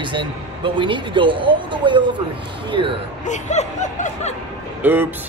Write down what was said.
But we need to go all the way over here. Oops.